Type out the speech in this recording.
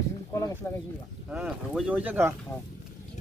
কলা গাছ লাগাইছি। হ্যাঁ, ওই জায়গা। হ্যাঁ।